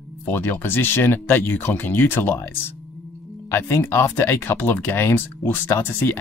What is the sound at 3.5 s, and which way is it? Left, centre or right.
Speech, left.